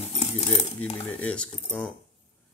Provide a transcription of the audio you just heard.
Get that, give me that extra thump.